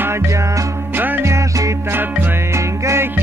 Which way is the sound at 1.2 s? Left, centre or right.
Right.